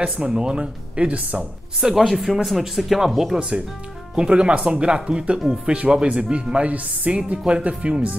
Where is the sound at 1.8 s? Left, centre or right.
Centre.